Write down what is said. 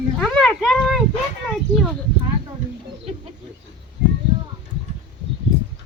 અમાર ઘરમાં કેટલો થયો.